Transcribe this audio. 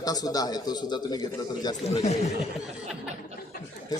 सुद्धा आहे, तो सुद्धा तुम्ही घेतला तर जास्त प्रगती होईल. हे.